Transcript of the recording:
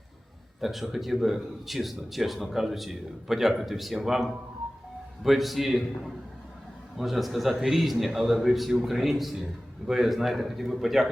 Так що хотів би, чесно кажучи, подякувати всім вам. Ви всі, можна сказати, різні, але ви всі українці. Ви знаєте, хотів би подякувати.